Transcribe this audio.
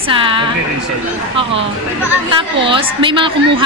Sa Nagre-resell. Oo. Tapos, may mga kumuha.